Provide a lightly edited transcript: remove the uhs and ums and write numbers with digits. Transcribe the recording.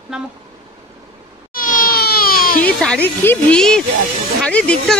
নামো। কি চারি কি ভিড়, চারিদিকটা।